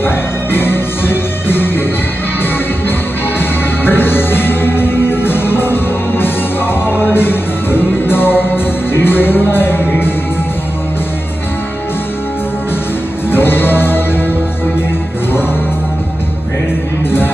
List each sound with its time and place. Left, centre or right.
0.0 s music: left
3.3 s music: left
6.9 s music: right
7.2 s music: left
13.3 s music: left